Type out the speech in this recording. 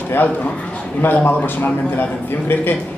Alto, ¿no? Y me ha llamado personalmente la atención. ¿Crees que